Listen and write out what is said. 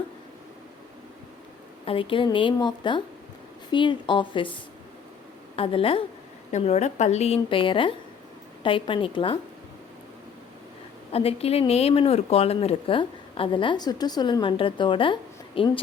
அது கீழே name of the field office, அதில் நம்மளோட பள்ளியின் பெயரை டைப் பண்ணிக்கலாம். அதற்கு கீழே நேமுன்னு ஒரு காலம் இருக்குது. அதில் சுற்றுச்சூழல் மன்றத்தோட.